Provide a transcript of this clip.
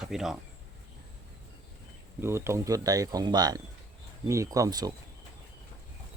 ครับพี่น้อง อยู่ตรงจุดใดของบ้าน มีความสุข